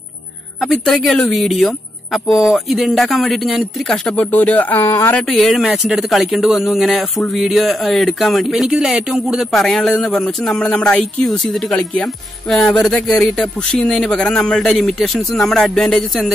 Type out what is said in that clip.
അപ്പോൾ ഇത്രയൊക്കെയുള്ളൂ വീഡിയോ. അപ്പോൾ ഇത് ഉണ്ടാക്കാൻ വേണ്ടിയിട്ട് ഞാൻ ഇത്തിരി കഷ്ടപ്പെട്ടു. ഒരു 6 to 7 മാച്ചിന്റെ അടുത്ത് കളിക്കേണ്ടി വന്നു ഇങ്ങനെ ഫുൾ വീഡിയോ എടുക്കാൻ വേണ്ടി. എനിക്കിതിൽ ഏറ്റവും കൂടുതൽ പറയാനുള്ളതെന്ന് പറഞ്ഞു വെച്ചാൽ നമ്മൾ നമ്മുടെ IQ use ചെയ്തിട്ട് കളിക്കുക. വെറുതെ കയറിയിട്ട് പുഷ് ചെയ്യുന്നതിന് പകരം നമ്മളുടെ ലിമിറ്റേഷൻസും നമ്മുടെ അഡ്വാൻറ്റേജസും.